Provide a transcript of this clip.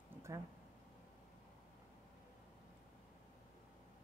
Okay.